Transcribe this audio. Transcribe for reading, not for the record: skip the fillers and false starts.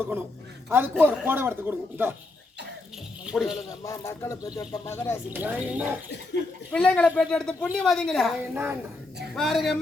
கொடுக்கணும். அதுக்கு ஒரு புடவை எடுத்து கொடுங்க. இந்தா புடி. மக்களை பெற்றெடுத்த மகராசி, பிள்ளைங்களை பெற்றெடுத்த புண்ணியவாதிங்களே பாருங்க.